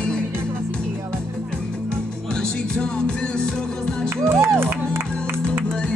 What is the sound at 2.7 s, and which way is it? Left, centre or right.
Music, centre.